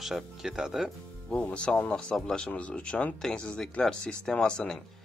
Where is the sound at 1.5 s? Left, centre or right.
Centre.